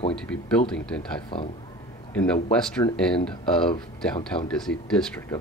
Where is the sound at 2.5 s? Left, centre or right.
Centre.